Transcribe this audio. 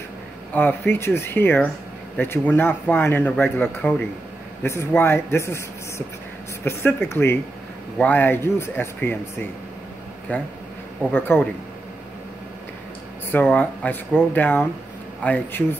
Features here that you will not find in the regular Kodi. This is specifically why I use SPMC, okay, over Kodi. So I scroll down, I choose